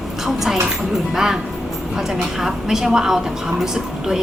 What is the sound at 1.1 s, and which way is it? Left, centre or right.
A woman's voice, centre.